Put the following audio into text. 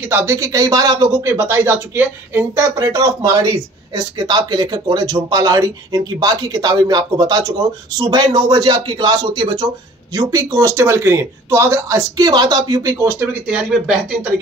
किताब देखिए, कई बार आप लोगों को बताई जा चुकी है, इंटरप्रेटर ऑफ मालाडीज, इस किताब के लेखक कौन है? झुम्पा लाहिड़ी। इनकी बाकी किताबें मैं आपको बता चुका हूं। सुबह 9 बजे आपकी क्लास होती है बच्चों यूपी कांस्टेबल के लिए। तो अगर इसके बाद आप यूपी कांस्टेबल की तैयारी में बेहतरीन तरीके